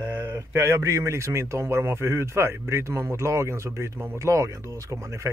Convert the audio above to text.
För jag bryr mig liksom inte om vad de har för hudfärg. Bryter man mot lagen så bryter man mot lagen. Då ska man i